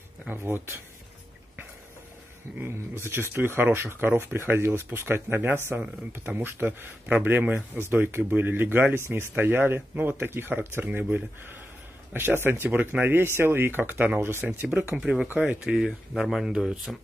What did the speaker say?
Вот. Зачастую хороших коров приходилось пускать на мясо, потому что проблемы с дойкой были. Легались, не стояли. Ну, вот такие характерные были. А сейчас антибрык навесил, и как-то она уже с антибрыком привыкает и нормально доится.